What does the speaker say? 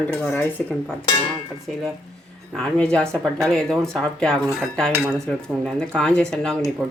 ரைஸுக்குன்னு பார்த்தோம்னா கடைசியில் நான்வெஜ் ஆசைப்பட்டாலும் ஏதோ ஒன்று சாப்பிட்டே ஆகணும், கட்டாயம் மனசில் தோணும். அந்த காஞ்ச சென்னாங்கண்ணி போட்டு.